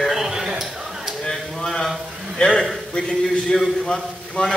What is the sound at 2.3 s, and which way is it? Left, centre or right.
A man's voice, centre.